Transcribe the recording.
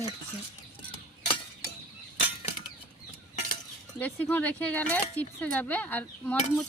নিচ্ছি। বেশিক্ষণ রেখে গেলে চিপসে যাবে আর মচমচে।